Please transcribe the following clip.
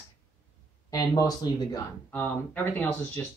And mostly the gun. Everything else is just